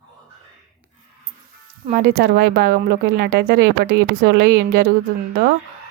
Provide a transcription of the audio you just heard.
మరి తర్వాయి భాగంలోకి వెళ్ళినట్టయితే రేపటి ఎపిసోడ్లో ఏం జరుగుతుందో.